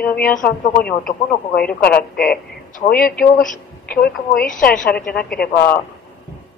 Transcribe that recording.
宮さんのとこに男の子がいるからって、そういう教育も一切されてなければ。